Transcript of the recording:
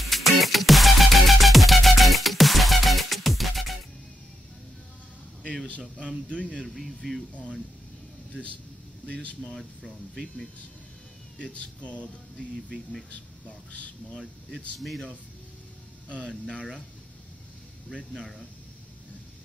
Hey, what's up? I'm doing a review on this latest mod from VapeMix. It's called the VapeMix Box Mod. It's made of Nara, Red Nara.